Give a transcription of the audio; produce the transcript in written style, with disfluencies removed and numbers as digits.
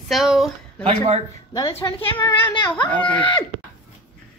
So, Hi, Mark. Let me turn the camera around now. Hold on.